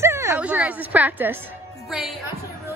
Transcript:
How was your guys' practice? Great.